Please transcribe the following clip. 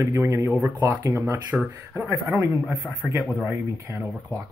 To be doing any overclocking. I'm not sure. I forget whether I even can overclock.